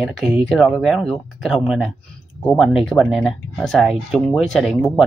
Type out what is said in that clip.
Thì cái lo cái kéo cái thùng này nè của mình thì cái bình này nè nó xài chung với xe điện 4 bình.